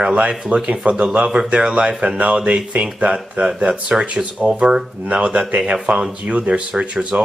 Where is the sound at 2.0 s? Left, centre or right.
Right.